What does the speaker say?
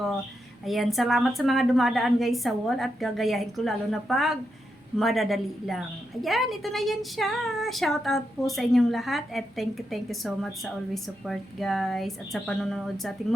Ayan, salamat sa mga dumadaan guys sa wall at gagayahin ko lalo na pag madadali lang. Ayan, ito na yan siya. Shout out po sa inyong lahat at thank you so much sa always support guys at sa panonood sa ating